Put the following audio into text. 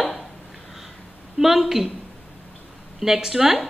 Monkey. Next one.